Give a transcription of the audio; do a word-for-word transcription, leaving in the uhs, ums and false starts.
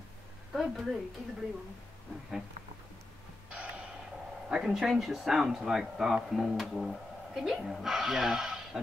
Go blue. Do the blue one. Okay. I can change the sound to like Darth Maul's or... Can you? Yeah. Yeah.